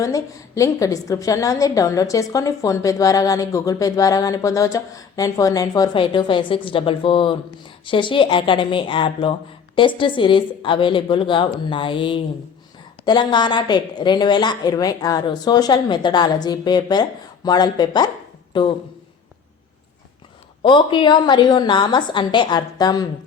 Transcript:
ఉంది. లింక్ డిస్క్రిప్షన్లో ఉంది, డౌన్లోడ్ చేసుకోండి. ఫోన్పే ద్వారా కానీ గూగుల్ పే ద్వారా కానీ పొందవచ్చు. 9494525644. శశి అకాడమీ యాప్లో టెస్ట్ సిరీస్ అవైలబుల్గా ఉన్నాయి. Telangana TET 2026 social methodology paper model paper 2. ఓకియో మరియు నామస్ అంటే అర్థం.